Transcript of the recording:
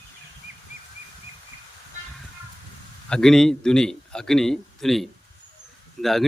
அக்னி துனி, அக்னி துனி. இந்த அக்னி.